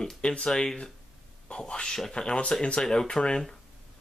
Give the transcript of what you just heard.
Inside, oh shit, I want to say inside out terrain.